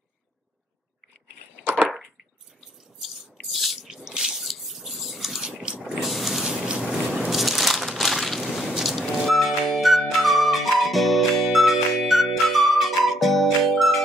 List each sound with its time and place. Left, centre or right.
3.5 s squish: centre
3.9 s drip: centre
5.4 s mechanisms: centre
5.9 s mechanisms: centre
6.4 s a sound: centre
6.8 s a sound: centre
8.8 s music: centre